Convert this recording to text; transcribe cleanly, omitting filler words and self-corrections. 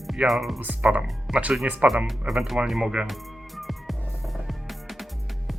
Ja spadam. Znaczy nie spadam, ewentualnie mogę.